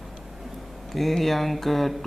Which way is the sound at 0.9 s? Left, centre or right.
Centre.